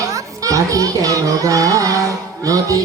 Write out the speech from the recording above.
পাখি কেন গায়, নদী।